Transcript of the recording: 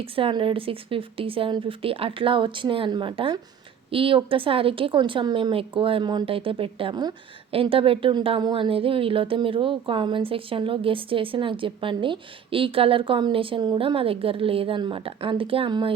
600, 650, 750 అట్లా వచ్చినాయి అనమాట. ఈ ఒక్క శారీకి కొంచెం మేము ఎక్కువ అమౌంట్ అయితే పెట్టాము. ఎంత పెట్టి ఉంటాము అనేది వీలైతే మీరు కామెంట్ సెక్షన్లో గెస్ చేసి నాకు చెప్పండి. ఈ కలర్ కాంబినేషన్ కూడా మా దగ్గర లేదనమాట. అందుకే అమ్మ.